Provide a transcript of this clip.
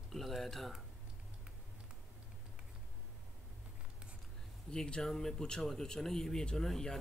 लगाया था। ये एग्जाम में पूछा हुआ क्वेश्चन है, ये भी है जो ना याद।